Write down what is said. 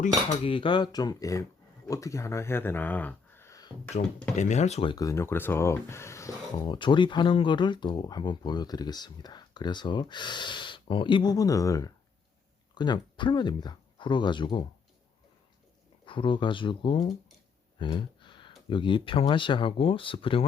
조립하기가 좀 어떻게 하나 해야 되나 좀 애매할 수가 있거든요. 그래서 조립하는 거를 또 한번 보여드리겠습니다. 그래서 이 부분을 그냥 풀면 됩니다. 풀어가지고 예, 여기 평와셔하고 스프링.